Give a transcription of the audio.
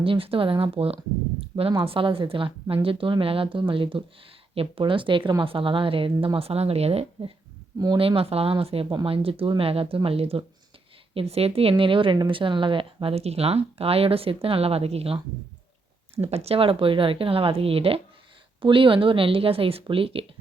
நிமிஷத்துக்கு வதங்கினா போதும். இப்போ வந்து மசாலா சேர்த்துக்கலாம். மஞ்சத்தூள், மிளகாத்தூள், மல்லித்தூள் எப்பொழுதும் சேர்க்குற மசாலா தான், வேறு எந்த மசாலாவும் கிடையாது. மூணே மசாலா தான் நம்ம சேர்ப்போம். மஞ்சத்தூள், மிளகாத்தூள், மல்லித்தூள். இது சேர்த்து எண்ணெயிலே ஒரு 2 நிமிஷம் நல்லா வதக்கிக்கலாம். காயோடு சேர்த்து நல்லா வதக்கிக்கலாம். இந்த பச்சை வாடை போயிடுற வரைக்கும் நல்லா வதக்கிக்கிட்டு புளி வந்து ஒரு நெல்லிக்காய் சைஸ் புளி.